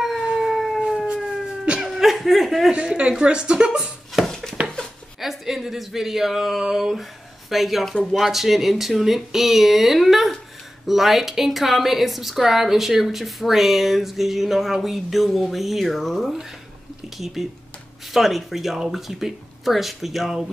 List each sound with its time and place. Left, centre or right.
0.0 s siren: centre
1.0 s siren: centre
1.9 s chuckle: centre
2.7 s speech: centre
5.2 s speech: centre